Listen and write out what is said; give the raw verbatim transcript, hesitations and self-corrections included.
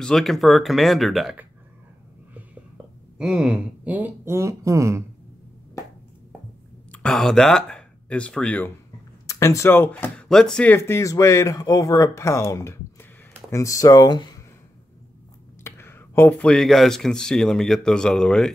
Looking for a commander deck. Mm, mm, mm, mm. Oh, that is for you. And so let's see if these weighed over a pound. And so hopefully you guys can see. Let me get those out of the way.